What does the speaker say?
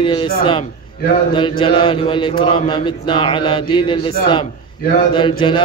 الإسلام. يا ذا الجلال والإكرام أمتنا على دين الإسلام. يا ذا الجلال.